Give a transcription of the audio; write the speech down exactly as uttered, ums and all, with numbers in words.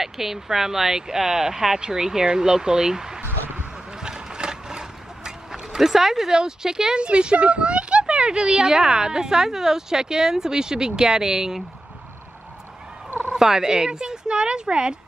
That came from like a hatchery here locally. The size of those chickens, we should be like compared to the other one. Yeah, The size of those chickens, we should be getting five eggs. See, Her thing's not as red.